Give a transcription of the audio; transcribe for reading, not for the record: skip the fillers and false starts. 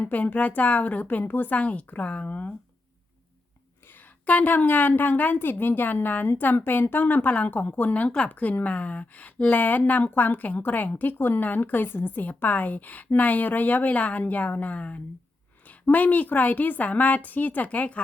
เป็นพระเจ้าหรือเป็นผู้สร้างอีกครั้ง การทำงานทางด้านจิตวิญญาณนั้นจำเป็นต้องนำพลังของคุณนั้นกลับคืนมา และนำความแข็งแกร่งที่คุณนั้นเคยสูญเสียไปในระยะเวลาอันยาวนาน ไม่มีใครที่สามารถที่จะแก้ไข